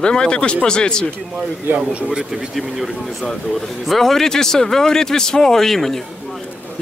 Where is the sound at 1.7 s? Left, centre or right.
Right.